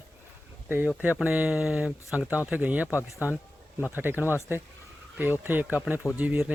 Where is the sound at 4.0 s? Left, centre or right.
Right.